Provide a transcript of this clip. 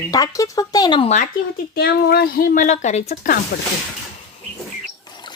टाकीत फक्त आहे ना माती होती, त्यामुळं हे मला करायचं काम पडतं.